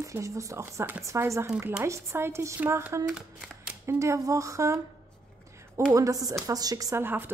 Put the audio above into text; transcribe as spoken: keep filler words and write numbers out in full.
Vielleicht wirst du auch zwei Sachen gleichzeitig machen in der Woche. Oh, und das ist etwas Schicksalhaftes.